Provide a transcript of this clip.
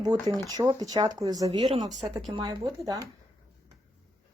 Бути нічого, печаткою завірено, все таки має бути, так? Да?